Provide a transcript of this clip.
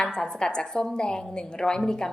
สารสกัดจากส้มแดง 100 มิลลิกรัม